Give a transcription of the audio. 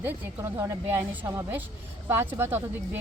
যে কোনো ধরনের বেআইনি সমাবেশ, 5 বা ততোধিক।